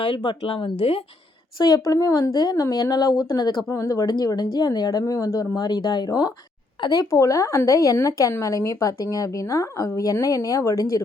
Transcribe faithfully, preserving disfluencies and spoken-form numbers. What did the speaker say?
Oil பாட்டிலாம் வந்து so எப்பொழுதுமே வந்து நம்ம எண்ணெய்லாம் ஊற்றுனதுக்கப்புறம் வந்து வடிஞ்சு வடிஞ்சு அந்த இடமே வந்து ஒரு மாதிரி இதாயிரும். அதே போல் அந்த எண்ணெய் கேன் மேலேயுமே பார்த்தீங்க அப்படின்னா எண்ணெய் எண்ணெயாக வடிஞ்சிருக்கும்.